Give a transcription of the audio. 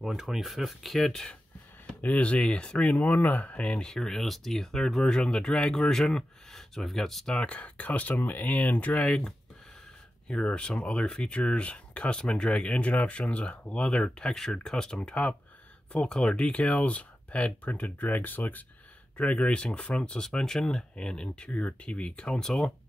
1/25 kit. It is a 3-in-1, and here is the third version, the drag version. So we've got stock, custom, and drag. Here are some other features: custom and drag engine options, leather textured custom top, full color decals, pad printed drag slicks, drag racing front suspension, and interior TV console.